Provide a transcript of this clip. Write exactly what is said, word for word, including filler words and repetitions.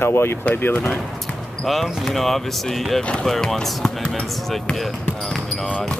How well you played the other night? Um, you know, obviously every player wants as many minutes as they can get. Um, you know, I